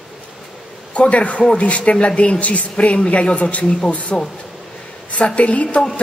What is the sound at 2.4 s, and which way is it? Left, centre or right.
Speech, left.